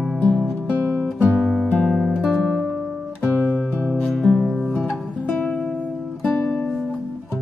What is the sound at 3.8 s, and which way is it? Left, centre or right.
Music, centre.